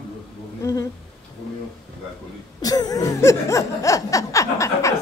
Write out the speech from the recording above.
Vous venez. Vaut mieux. L'alcoolique.